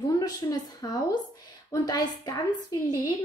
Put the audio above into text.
Wunderschönes Haus und da ist ganz viel Leben.